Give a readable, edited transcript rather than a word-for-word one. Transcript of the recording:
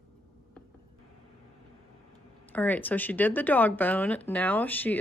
All right, so she did the dog bone. Now she